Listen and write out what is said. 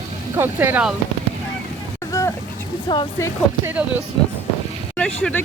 Kokteyl aldım. Burada küçük bir tavsiye, kokteyl alıyorsunuz. Sonra şurada.